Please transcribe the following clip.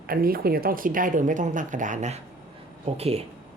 อันนี้คุณจะต้องคิดได้โดยไม่ต้องตั้งกระดานนะ โอเค